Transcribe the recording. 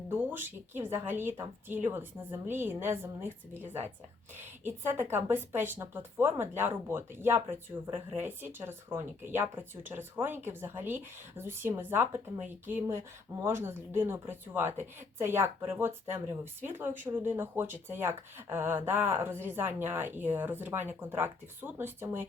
Душ, які взагалі там втілювались на землі і неземних цивілізаціях. І це така безпечна платформа для роботи. Я працюю в регресії через хроніки. Я працюю через хроніки взагалі з усіми запитами, якими можна з людиною працювати. Це як перевод з темряви в світло, якщо людина хоче, це як да, розрізання і розривання контрактів з сутностями.